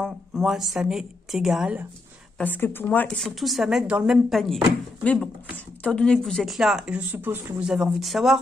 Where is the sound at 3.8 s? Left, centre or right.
Right.